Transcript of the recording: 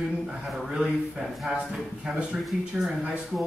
I had a really fantastic chemistry teacher in high school.